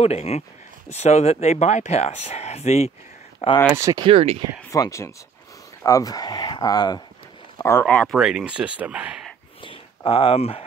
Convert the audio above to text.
Coding so that they bypass the security functions of our operating system.